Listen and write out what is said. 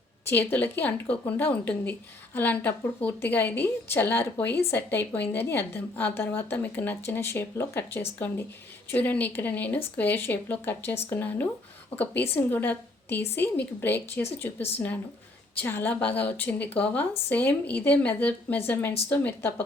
చేతులకి అంటుకోకుండా ఉంటుంది. అలాంటప్పుడు పూర్తిగా ఇది చల్లారిపోయి సెట్ అయిపోయిందని అర్థం. ఆ తర్వాత మీకు నచ్చిన షేప్లో కట్ చేసుకోండి. చూడండి, ఇక్కడ నేను స్క్వేర్ షేప్లో కట్ చేసుకున్నాను. ఒక పీస్ని కూడా తీసి మీకు బ్రేక్ చేసి చూపిస్తున్నాను. చాలా బాగా వచ్చింది కోవా. సేమ్ ఇదే మెజర్మెంట్స్తో మీరు తప్పకుండా.